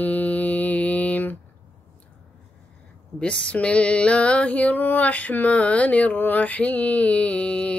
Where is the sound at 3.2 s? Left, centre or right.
Centre.